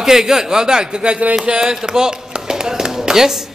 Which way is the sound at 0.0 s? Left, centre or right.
Centre.